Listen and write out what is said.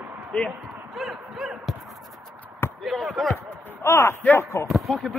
Yeah. Ah, fuck off. Fucking.